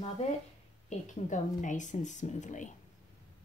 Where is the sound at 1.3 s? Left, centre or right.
Left.